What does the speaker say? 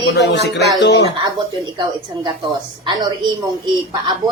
Ano imong sikreto? Hambal nga nakaabot eon ikaw it 100? Ano ro imong ipaabot?